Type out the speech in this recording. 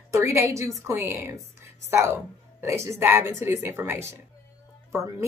3-day juice cleanse. So let's just dive into this information. For me,